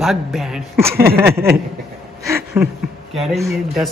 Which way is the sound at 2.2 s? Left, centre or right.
Centre.